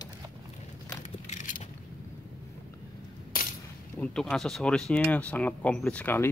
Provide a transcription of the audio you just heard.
Untuk aksesorisnya sangat komplit sekali.